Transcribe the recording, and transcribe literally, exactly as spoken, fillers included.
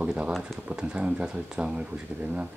거기다가 조작 버튼 사용자 설정을 보시게 되면.